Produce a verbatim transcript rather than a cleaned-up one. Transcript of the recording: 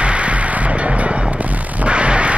(no speech)